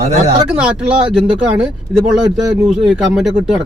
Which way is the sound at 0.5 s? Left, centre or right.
Centre.